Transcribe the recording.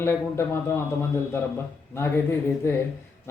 లేకుంటే మాత్రం అంతమంది వెళ్తారబ్బా. నాకైతే ఇదైతే.